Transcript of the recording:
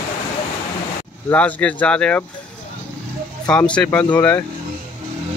Last guest जा रहे हैं अब, फार्म से बंद हो रहा है।